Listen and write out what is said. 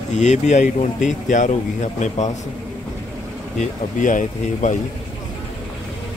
ये भी i20 तैयार हो गई है अपने पास, ये अभी आए थे ये भाई।